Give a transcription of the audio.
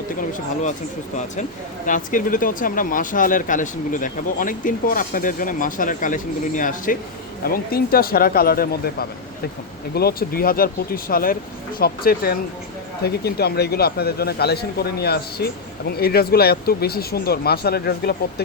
প্রত্যেকে অনেক বেশি ভালো আছেন, সুস্থ আছেন। তো আজকের ভিডিওতে হচ্ছে আমরা মাশালের কালেকশনগুলো দেখাবো। অনেকদিন পর আপনাদের জন্য মাশালের কালেকশনগুলো নিয়ে আসছি এবং তিনটা সেরা কালারের মধ্যে পাবেন। দেখুন, এগুলো হচ্ছে 2025 সালের সবচেয়ে ট্রেন্ড থেকে কিন্তু আমরা এগুলো আপনাদের জন্য কালেকশন করে নিয়ে আসছি এবং এই ড্রেসগুলো এত বেশি সুন্দর, মাশালের ড্রেসগুলো প্রত্যেক।